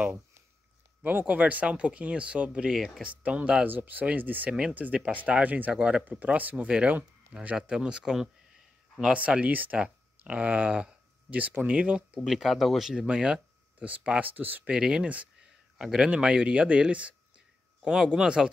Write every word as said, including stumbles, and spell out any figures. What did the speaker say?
Vamos conversar um pouquinho sobre a questão das opções de sementes de pastagens agora para o próximo verão. Nós já estamos com nossa lista ah, disponível, publicada hoje de manhã, dos pastos perenes, a grande maioria deles, com algumas